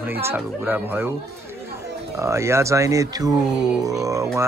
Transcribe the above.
इच्छाको कुरा भयो। या चाहिने त्यो उहाँ।